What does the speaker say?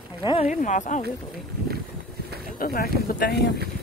Well, he done lost all his weight. It looks like him, but damn.